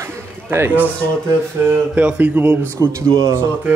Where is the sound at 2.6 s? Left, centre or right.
Right.